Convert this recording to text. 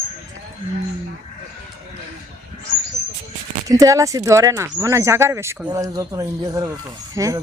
কিন্তু এলাচি ধরে না, মনে হয় জাগার বেশ কম। এলাচি যত না ইন্ডিয়া ছাড়া যত না। হ্যাঁ।